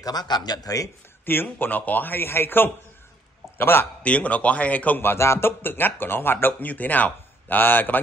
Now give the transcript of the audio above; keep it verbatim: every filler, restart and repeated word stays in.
Các bác cảm nhận thấy tiếng của nó có hay hay không? Các bác ạ, tiếng của nó có hay hay không và gia tốc tự ngắt của nó hoạt động như thế nào. Đây, các bác.